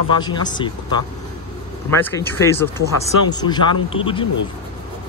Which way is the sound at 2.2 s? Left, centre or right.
Centre.